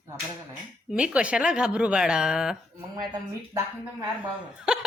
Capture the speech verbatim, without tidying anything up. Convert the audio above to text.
घाबरायचं नाही. मी कशाला घाबरू बाळा? मग मी आता मीठ दाखवून तर मार बाबा.